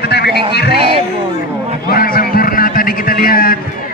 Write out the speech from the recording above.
Kaki kiri kurang sempurna tadi kita lihat.